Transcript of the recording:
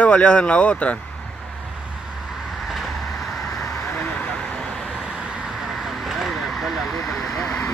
Le hacen la otra.